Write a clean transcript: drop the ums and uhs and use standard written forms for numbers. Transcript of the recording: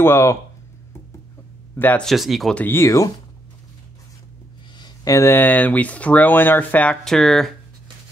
Well, that's just equal to u. And then we throw in our factor.